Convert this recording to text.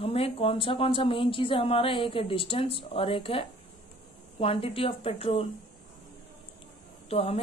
हमें कौन सा कौन सा मेन चीज़ है हमारा, एक है डिस्टेंस और एक है quantity of petrol. तो हमें।